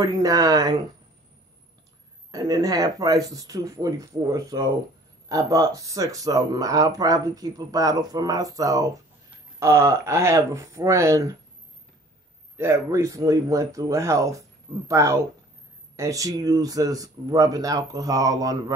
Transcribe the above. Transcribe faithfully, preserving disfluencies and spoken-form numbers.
forty-nine, and then half price is two forty-four, so I bought six of them. I'll probably keep a bottle for myself. Uh, I have a friend that recently went through a health bout, and she uses rubbing alcohol on the